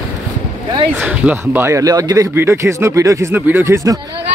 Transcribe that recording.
ल भाइहरूले अघिदेखि भिडियो खिच्नु, भिडियो खिच्नु, भिडियो खिच्नु।